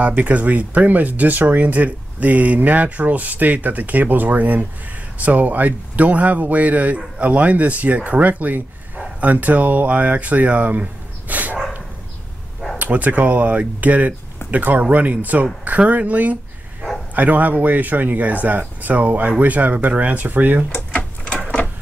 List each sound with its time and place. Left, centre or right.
0.0 s speech: right
12.7 s speech: right
20.7 s printer: left